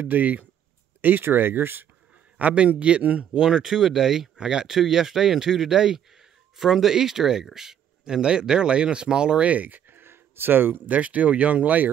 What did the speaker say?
The Easter eggers, I've been getting one or two a day. I got two yesterday and two today from the Easter eggers, and they're laying a smaller egg. So they're still young layers.